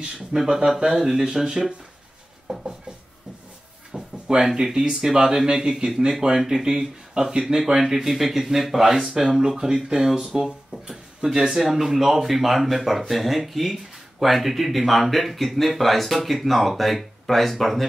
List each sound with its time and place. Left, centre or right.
0.3 s speech: right
2.5 s a sound: right
3.9 s drawer open or close: right
4.4 s speech: centre